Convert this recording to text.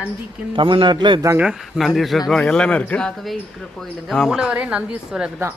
தமிழ்நாட்டில் இதாங்க நந்தீஸ்வரர் எல்லாமே இருக்குது. இருக்கிற கோயிலுங்க. மூலவரே நந்தீஸ்வரர் தான்.